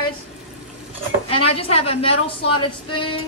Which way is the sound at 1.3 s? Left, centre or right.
Centre.